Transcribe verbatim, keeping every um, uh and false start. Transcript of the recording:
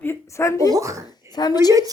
Bir- Sen bir Oh. sen bir çek.